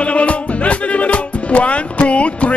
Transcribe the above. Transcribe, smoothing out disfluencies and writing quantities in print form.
1, 2, 3.